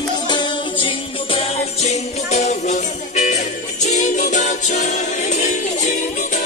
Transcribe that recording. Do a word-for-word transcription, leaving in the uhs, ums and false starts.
Jingle bell, jingle bell rock. Jingle bell chime in jingle.